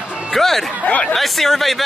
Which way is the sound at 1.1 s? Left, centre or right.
Centre.